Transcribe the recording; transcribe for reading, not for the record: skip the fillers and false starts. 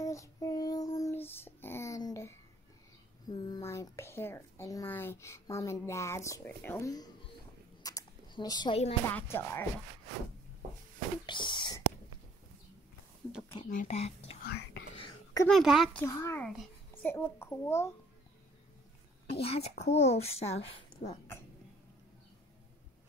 Rooms and my mom and dad's room. Let me show you my backyard. Oops. Look at my backyard. Look at my backyard. Does it look cool? It has cool stuff. Look.